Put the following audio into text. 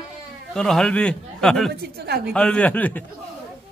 또는 할비. 너무 집중하고 있다. 할비, 할비.